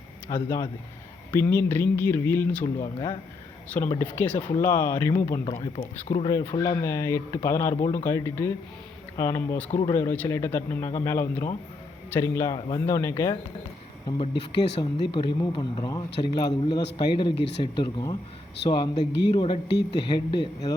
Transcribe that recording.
அதுதான் அது பின்னியன் ரிங் கீர் வீல்னு சொல்லுவாங்க. ஸோ நம்ம டிஃப்கேஸை ஃபுல்லாக ரிமூவ் பண்ணுறோம். இப்போது ஸ்க்ரூ ட்ரைவர் ஃபுல்லாக அந்த 8 16 போல்ட்டும் கழட்டிட்டு நம்ம ஸ்க்ரூ ட்ரைவர் வச்சு லைட்டாக தட்டினோம்னாக்கா மேலே வந்துடும். சரிங்களா? வந்தோடனேக்க நம்ம டிஃப்கேஸை வந்து இப்போ ரிமூவ் பண்ணுறோம். சரிங்களா? அது உள்ளே தான் ஸ்பைடர் கீர் செட் இருக்கும். ஸோ அந்த கீரோட டீத் ஹெட்டு, அதாவது.